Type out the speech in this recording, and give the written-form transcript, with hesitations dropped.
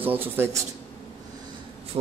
Also fixed.